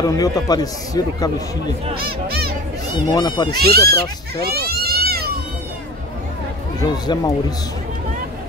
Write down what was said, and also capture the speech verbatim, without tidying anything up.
Nilton Aparecido Cavichinha, Simona Aparecida, Abraço Félix, José Maurício.